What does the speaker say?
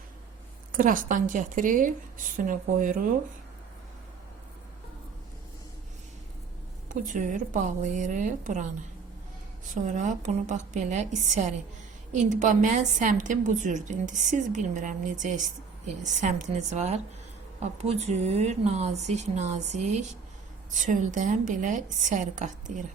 Qıraqdan gətirib üstünə qoyuruq. Bu cür bağlayırıq buranı. Sonra bunu bax belə içəri. İndi bax mənim səmtim bu cürdür. İndi siz bilmirəm necə səmtiniz var. Bax, bu cür nazik-nazik çöldən belə içəri qatlayırıq.